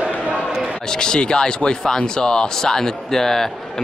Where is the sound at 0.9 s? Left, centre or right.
Left.